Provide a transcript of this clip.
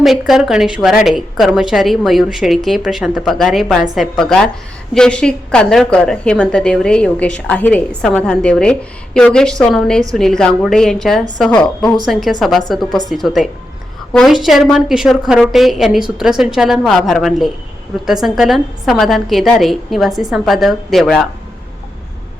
मेतकर, गणेश वराडे, कर्मचारी मयूर शेळके, प्रशांत पगारे, बाळासाहेब पगार, जयश्री कांदळकर, हेमंत देवरे, योगेश आहिरे, समाधान देवरे, योगेश सोनवणे, सुनील गांगुर्डे यांच्यासह बहुसंख्य सभासद उपस्थित होते. व्हाईस चेअरमन किशोर खरोटे यांनी सूत्रसंचालन व आभार मानले. वृत्तसंकलन समाधान केदारे, निवासी संपादक, देवळा.